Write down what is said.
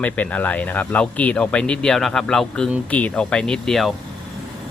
ไม่เป็นอะไรนะครับ เรากรีดออกไปนิดเดียวนะครับ เรากึงกรีดออกไปนิดเดียว